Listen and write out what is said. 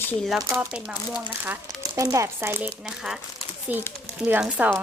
ชิ้นแล้วก็เป็นมะม่วงนะคะ เป็นแบบไซส์เล็กนะคะ สีเหลือง2